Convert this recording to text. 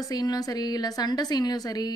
சீன்லையும் சரி, இல்லை சண்டை சீன்லையும் சரி.